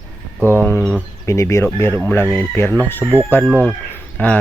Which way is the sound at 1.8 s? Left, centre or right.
Left.